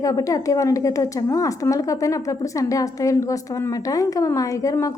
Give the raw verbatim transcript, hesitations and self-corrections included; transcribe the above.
కాబట్టి అత్తయ్య వాళ్ళ ఇంటికి అయితే వచ్చాము. అస్తమాలు కాకపోయినా అప్పుడప్పుడు సండే అత్తయ్య ఇంటికి వస్తాం అనమాట. ఇంకా మా మామయ్య గారు మాకు.